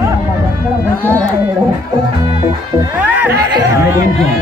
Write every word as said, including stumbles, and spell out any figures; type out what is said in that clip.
ఐదు నిమిషం.